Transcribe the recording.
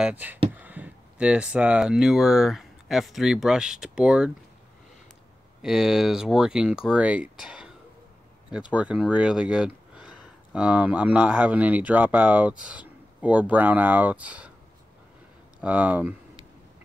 This newer F3 brushed board is working great. It's working really good. I'm not having any dropouts or brownouts.